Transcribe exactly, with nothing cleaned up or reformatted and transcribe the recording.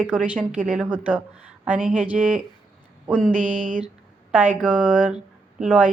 Decoration केलेलं होतं आणि हे जे उंदीर, टायगर, लॉय.